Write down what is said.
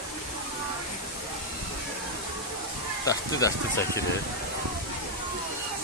Dərdli-dərdli çəkilir.